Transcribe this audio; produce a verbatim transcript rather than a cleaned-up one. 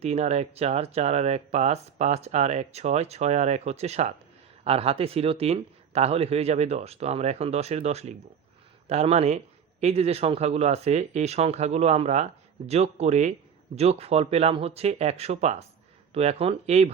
তিন আর এক চার, চার আর এক পাঁচ, পাঁচ আর এক ছয়, ছয় আর এক হচ্ছে সাত, আর হাতে ছিল তিন, তাহলে হয়ে যাবে দশ। তো আমরা এখন দশের দশ লিখব। তার মানে এই যে যে সংখ্যাগুলো আছে এই সংখ্যাগুলো আমরা যোগ করে যোগফল পেলাম হচ্ছে একশো পাঁচ। তো এখন এই